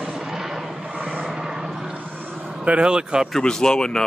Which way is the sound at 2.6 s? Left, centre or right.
Right.